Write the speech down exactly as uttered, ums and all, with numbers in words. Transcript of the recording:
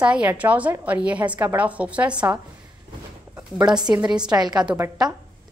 है या ट्राउज़र और ये है इसका बड़ा खूबसूरत सा बड़ा सिंदरी स्टाइल का दुपट्टा।